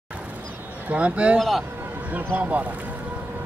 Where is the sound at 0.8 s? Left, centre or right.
Right.